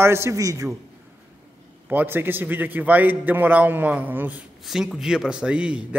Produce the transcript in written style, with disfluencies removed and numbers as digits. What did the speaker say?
Esse vídeo. Pode ser que esse vídeo aqui vai demorar uns 5 dias pra sair,